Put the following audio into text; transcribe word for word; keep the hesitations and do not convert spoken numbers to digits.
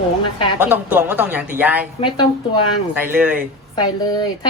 งนะคะ ว่าต้องตวงว่าต้องอย่างติยาย ไม่ต้องตวง ใส่เลย ใส่เลยถ้า